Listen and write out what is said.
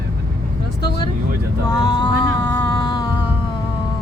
રસ્તો કર. સિંહો જતા રહ્યા.